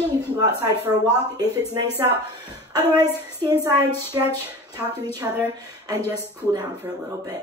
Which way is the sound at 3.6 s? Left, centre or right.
Centre.